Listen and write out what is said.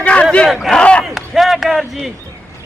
Khegarji.